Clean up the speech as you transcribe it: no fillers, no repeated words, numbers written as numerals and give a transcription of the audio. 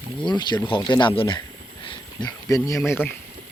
โอ้ เขียดมันของใต้น้ำตัวนี้ เดี๋ยวเปลี่ยนเหยื่อใหม่ก่อน